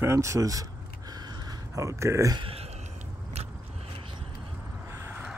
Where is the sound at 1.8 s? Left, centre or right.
Right.